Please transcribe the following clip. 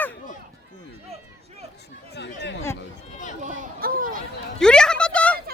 유리야 한 번 더.